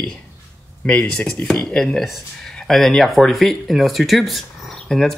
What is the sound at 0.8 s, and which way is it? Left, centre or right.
Speech, centre.